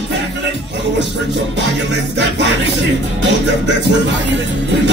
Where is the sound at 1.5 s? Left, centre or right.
Right.